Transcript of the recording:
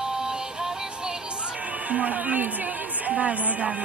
Дай, дай, дай.